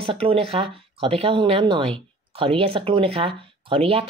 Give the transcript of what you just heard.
สักครู่นะคะ ขอไปเข้าห้องน้ำหน่อย ขออนุญาตสักครู่นะคะ ขออนุญาต